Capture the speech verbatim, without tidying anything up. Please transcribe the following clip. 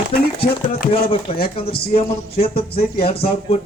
ಅಥಣಿ ಕ್ಷೇತ್ರ ಅಂತ ಹೇಳ್ಬೇಕು. ಯಾಕಂದ್ರೆ ಸಿ ಎಂ ಕ್ಷೇತ್ರಕ್ಕೆ ಸಹಿತ ಎರಡ್ ಸಾವಿರ ಕೋಟಿ.